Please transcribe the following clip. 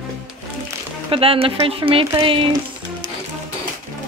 Put that in the fridge for me, please.